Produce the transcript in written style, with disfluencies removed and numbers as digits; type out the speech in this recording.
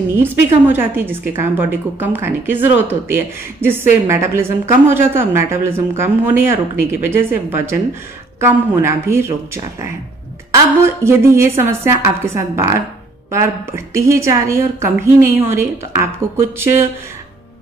Needs भी कम हो जाती है, जिसके कारण बॉडी को कम खाने की जरूरत होती है, जिससे मेटाबॉलिज्म कम हो जाता है और मेटाबॉलिज्म कम होने या रुकने की वजह से वजन कम होना भी रुक जाता है। अब यदि ये समस्या आपके साथ बार बार बढ़ती ही जा रही है और कम ही नहीं हो रही है तो आपको कुछ